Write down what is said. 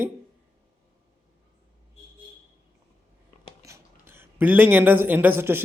Building entrance వచ్చేసి.